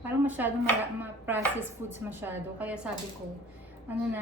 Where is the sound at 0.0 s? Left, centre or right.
Centre.